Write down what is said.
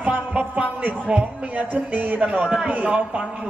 ฟังมาฟังนี่ของเมียฉันดีตลอดท่านพี่ รอฟังอยู่